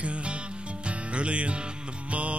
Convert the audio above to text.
Up early in the morning.